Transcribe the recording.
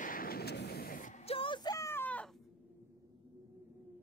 Joseph!